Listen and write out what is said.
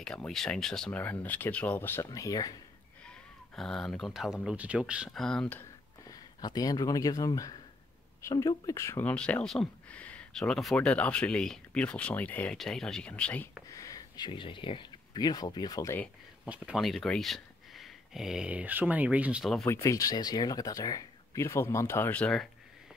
I got my sound system and everything. There's kids will all be sitting here, and I'm going to tell them loads of jokes, and at the end we're going to give them some joke books. We're going to sell some. So looking forward to it. Absolutely beautiful sunny day outside, as you can see. I'll show you out here. Beautiful, beautiful day. Must be 20 degrees. So many reasons to love Wheatfield, says here. Look at that there. Beautiful montage there.